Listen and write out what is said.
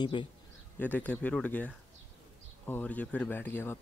पे ये देखें फिर उड़ गया और ये फिर बैठ गया।